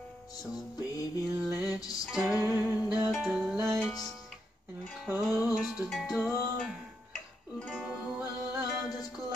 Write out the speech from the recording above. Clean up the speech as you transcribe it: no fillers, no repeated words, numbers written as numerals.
So baby, let's just turn out the lights and close the door. Ooh, I love this.